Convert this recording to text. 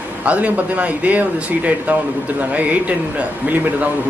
அதுலேயும் பார்த்தீங்கன்னா இதே வந்து சீட் ஹைட் தான் வந்து கொடுத்துருந்தாங்க. 810 மில்லிமீட்டர் தான் வந்து.